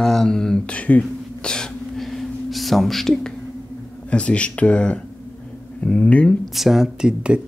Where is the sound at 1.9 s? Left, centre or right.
Centre.